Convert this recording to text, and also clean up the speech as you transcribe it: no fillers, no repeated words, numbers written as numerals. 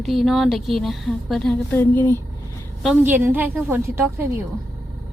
ที่นอนตะกี้นะเปิดทางกระตื่นกี่นี่ ลมเย็นแท้คือฝนที่ตกใส่บิว